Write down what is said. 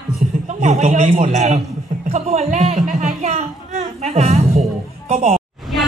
ต้องบอกว่า อยู่ตรงนี้หมดแล้ว เยอะจริงๆขบวนแรกนะคะ ยาวมากนะคะ โอ้โห ก็บอก ย